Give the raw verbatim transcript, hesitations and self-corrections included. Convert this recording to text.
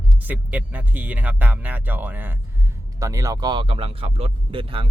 สิบเอ็ด นาทีนะครับ ตามหน้าจอนะฮะ ตอนนี้เราก็กำลังขับรถเดินทาง